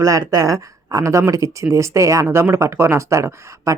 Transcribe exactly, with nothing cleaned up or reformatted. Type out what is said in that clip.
అన్నదమ్ముడికి ఇచ్చింది. ఇస్తే అన్నదమ్ముడు పట్టుకొని వస్తాడు.